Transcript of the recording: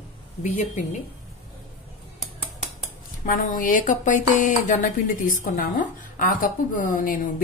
బియ్యపిండి. మనం ఏ కప్పు అయితే జొన్న పిండి తీసుకున్నామో ఆ కప్పు నేను.